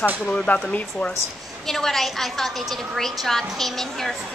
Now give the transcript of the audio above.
Talk a little bit about the meet for us. You know what, I thought they did a great job, came in here.